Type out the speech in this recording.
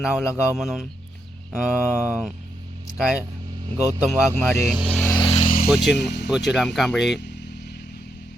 नाव लगाव म्हणून काय गौतम वाघमारे, पोचीराम कांबळे.